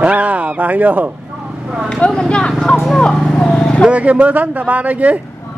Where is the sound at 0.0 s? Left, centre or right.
Centre.